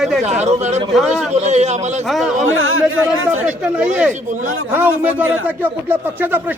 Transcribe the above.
द्यायचा. आरो मॅडम कोणाशी बोलले हे आम्हाला हा आम्ही उमेदवारांचा प्रश्न नाहीये, हा उमेदवाराचा किंवा कुठल्या पक्षाचा प्रश्न.